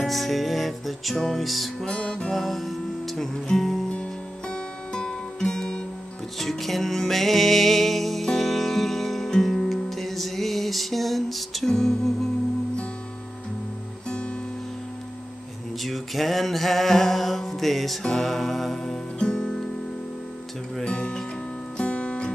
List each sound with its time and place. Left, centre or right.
0.0 s a sound: centre
1.9 s music: centre
2.3 s music: centre
3.4 s a sound: centre
3.9 s music: centre
14.0 s music: left
15.8 s a sound: centre
18.0 s music: centre
20.8 s music: centre